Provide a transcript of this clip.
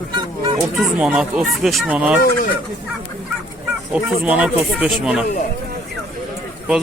30 manat, 35 manat. 30 manat, 35 manat.